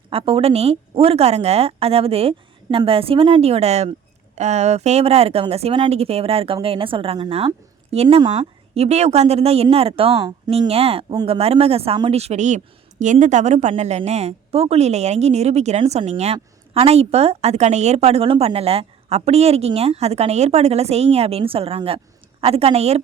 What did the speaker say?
அப்போ உடனே ஊருக்காரங்க, அதாவது நம்ம சிவனாண்டியோட ஃபேவராக இருக்கவங்க, சிவனாண்டிக்கு ஃபேவராக இருக்கவங்க என்ன சொல்கிறாங்கன்னா, என்னம்மா இப்படியே உட்காந்துருந்தா என்ன அர்த்தம்? நீங்கள் உங்கள் மருமக சாமுண்டீஸ்வரி எந்த தவறும் பண்ணலைன்னு பூக்குழியில் இறங்கி நிரூபிக்கிறேன்னு சொன்னீங்க. ஆனால் இப்போ அதுக்கான ஏற்பாடுகளும் பண்ணலை, அப்படியே இருக்கீங்க, அதுக்கான ஏற்பாடுகளை செய்யுங்க அப்படின்னு சொல்கிறாங்க. அதுக்கான.